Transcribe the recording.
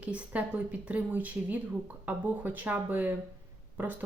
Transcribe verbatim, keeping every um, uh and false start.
Якийсь теплий підтримуючий відгук або хоча би просто.